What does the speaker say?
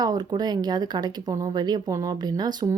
அவர் கூட எங்கேயாவது கடைக்கு போகணும், வெளியே போகணும் அப்படின்னா சும்மா.